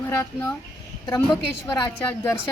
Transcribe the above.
घरातनं त्र्यंबकेश्वराच्या दर्शन.